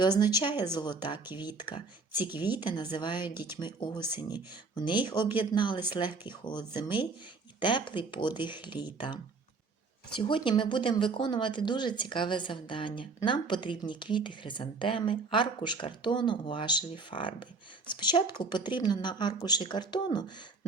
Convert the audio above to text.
Означає золота квітка. Ці квіти називають дітьми осені. В них об'єднались легкий холод зими і теплий подих літа. Сьогодні ми будемо виконувати дуже цікаве завдання. Нам потрібні квіти хризантеми, аркуш картону, гуашеві фарби. Спочатку потрібно на аркуші картону.